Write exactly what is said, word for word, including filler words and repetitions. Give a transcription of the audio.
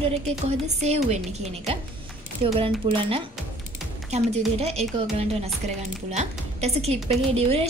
එකේ කොහෙද සේව් වෙන්නේ කියන එක. ඉතින් ඔයගලන්ට පුළුවන් නම් කැමති විදිහට ඒක ඔයගලන්ට වෙනස් කරගන්න පුළුවන්. ඊට පස්සේ ක්ලිප් එකේ ඩියුරේෂන්.